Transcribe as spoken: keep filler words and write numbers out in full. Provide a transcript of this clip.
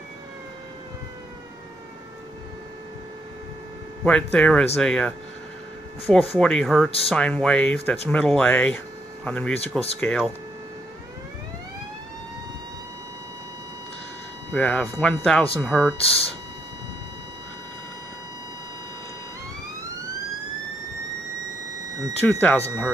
Right there is a uh, four forty hertz sine wave, that's middle A on the musical scale. We have one thousand hertz and two thousand hertz.